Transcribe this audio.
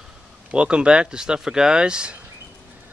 Welcome back to Stuff for Guys.